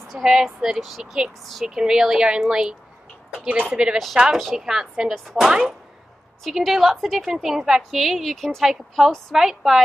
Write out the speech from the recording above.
To her so that if she kicks, she can really only give us a bit of a shove. She can't send us flying. So you can do lots of different things back here. You can take a pulse rate by